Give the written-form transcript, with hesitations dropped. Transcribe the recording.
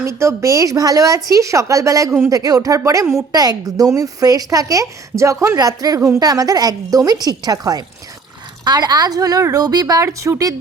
আমি তো বেশ ভালো আছি। সকালবেলায় ঘুম থেকে ওঠার পরে মুডটা একদমই ফ্রেশ থাকে, যখন রাত্রের ঘুমটা আমাদের একদমই ঠিকঠাক হয়। আর আজ হলো রবিবার, ছুটির।